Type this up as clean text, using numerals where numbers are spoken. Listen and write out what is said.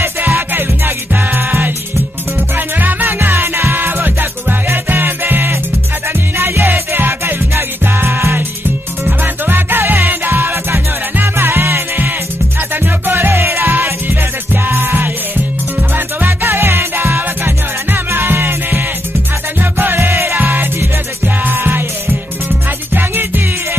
Akairunyagitari kanyora mang'ana gotakubagetembe atanina yete akairunyagitari abantu bakagenda bakanyora n'amahene atanyokorera chibese cyaye abantu bakagenda bakanyora n'amahene atanyokorera chibese cyaye achichangitire.